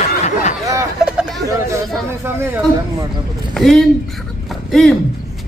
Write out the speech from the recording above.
चलो, चलो, सामने, सामने जाओ। In, in.